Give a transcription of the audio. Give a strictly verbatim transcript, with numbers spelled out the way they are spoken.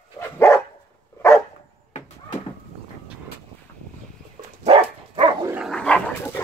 (no speech)